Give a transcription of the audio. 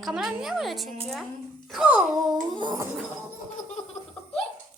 Kamera niye böyle çekiyor?